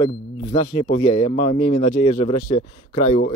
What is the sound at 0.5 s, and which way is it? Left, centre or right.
Speech, centre.